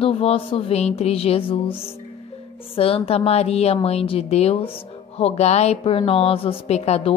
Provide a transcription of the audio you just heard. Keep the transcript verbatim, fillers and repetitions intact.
Do vosso ventre, Jesus. Santa Maria, Mãe de Deus, rogai por nós, os pecadores,